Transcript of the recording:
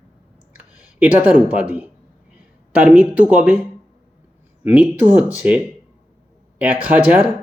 এটা তার উপাধি। তার মৃত্যু কবে? মৃত্যু হচ্ছে 1000।